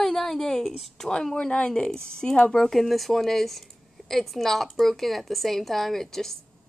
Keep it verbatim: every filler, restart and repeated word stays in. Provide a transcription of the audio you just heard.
twenty-nine days, twenty more nine days. See how broken this one is? It's not broken at the same time, it just